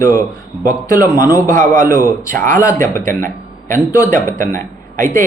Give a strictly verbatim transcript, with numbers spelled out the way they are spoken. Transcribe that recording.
భక్తుల మనోభావాలు చాలా దెబ్బతిన్నాయి, ఎంతో దెబ్బతిన్నాయి. అయితే.